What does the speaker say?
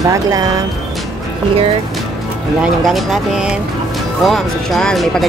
Bag lang. Here. Ayan yung gamit natin. Oh, ang sosyal. May